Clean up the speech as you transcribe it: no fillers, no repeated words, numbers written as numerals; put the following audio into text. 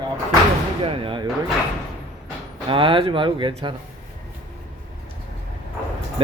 힘이 형제아니야. 요런 게. 아, 하지 말고 괜찮아.